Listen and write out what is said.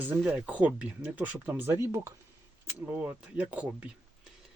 Земля як хобі. Не то, щоб там зарібок, от, як хобі.